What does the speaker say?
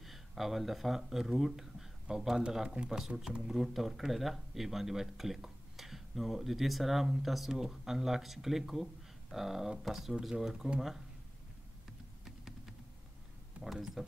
اول دفعه root او بعد دغه کوم پاسورډ چې موږ root ته ورکړی ده، ای باندې باید کلیک کړو. نو د دې سره موږ تاسو unlock چې کلیک کو، پاسورډ زه ورکوم. What is the